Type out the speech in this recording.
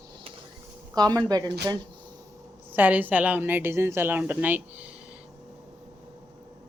Comment పెట్టండి friends, saris ఎలా ఉన్నాయి, డిజైన్స్ ఎలా ఉంటున్నాయి.